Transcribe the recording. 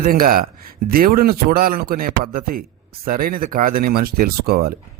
విధంగా దేవుడిని చూడాలనుకునే పద్ధతి సరైనది కాదని మనిషి తెలుసుకోవాలి.